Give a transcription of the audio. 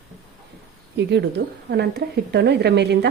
ಹೀಗೆ ಇಡುದು. ಅನಂತರ ಹಿಟ್ಟನ್ನು ಇದರ ಮೇಲಿಂದ.